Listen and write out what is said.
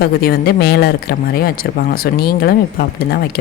பகுதி வந்து மேலே இருக்கிற மாதிரியும் வச்சுருப்பாங்க. ஸோ நீங்களும் இப்போ அப்படி தான் வைக்க.